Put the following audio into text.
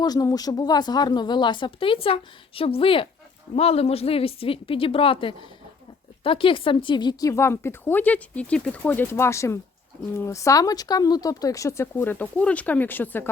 Кожному, щоб у вас гарно велася птиця, щоб ви мали можливість підібрати таких самців, які вам підходять, які підходять вашим самочкам. Ну, тобто, якщо це кури, то курочкам, якщо це